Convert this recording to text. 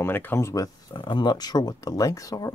And it comes with, I'm not sure what the lengths are.